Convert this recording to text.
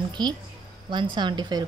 కి 175.